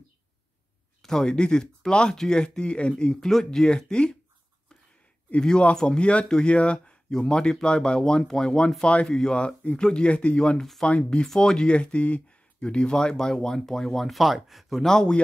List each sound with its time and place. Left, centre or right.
1.0 s speech: centre
3.2 s speech: centre
3.4 s speech: left
5.4 s speech: left
6.2 s speech: centre
6.5 s speech: left
8.0 s speech: centre
14.0 s speech: centre
14.9 s speech: centre